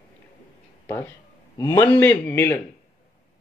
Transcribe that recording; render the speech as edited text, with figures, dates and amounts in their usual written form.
पर मन में मिलन।